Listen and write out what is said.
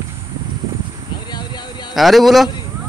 ଆହୁରି ବୁଲ।